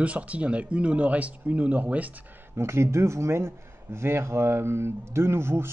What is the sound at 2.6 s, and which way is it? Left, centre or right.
Speech, right.